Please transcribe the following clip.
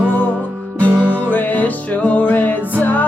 দূরে সরে।